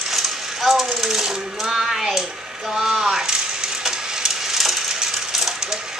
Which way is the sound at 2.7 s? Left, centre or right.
Centre.